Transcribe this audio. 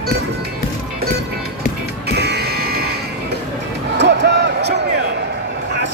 쿼터 종료.